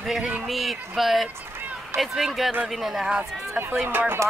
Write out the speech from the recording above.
Very neat, but it's been good living in a house. It's definitely more bonding.